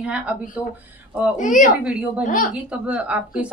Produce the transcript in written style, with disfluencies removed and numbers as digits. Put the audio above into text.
हैं अभी तो उनकी भी वीडियो बनेगी तब आपके।